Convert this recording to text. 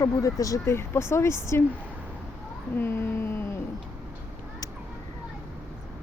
Будете жити по совісті.